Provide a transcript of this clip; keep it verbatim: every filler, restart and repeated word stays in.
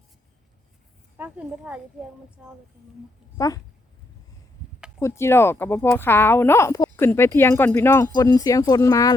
ป้าขึ้นไปถ่ายอยู่เทียงมันเช้าเลยจังลงมา ปะ ขุดจิหลอกกับบ่พอขาวเนาะขึ้นไปเทียงก่อนพี่น้องฝนเสียงฝนมา